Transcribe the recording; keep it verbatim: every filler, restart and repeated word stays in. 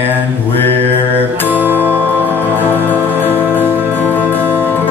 And we're.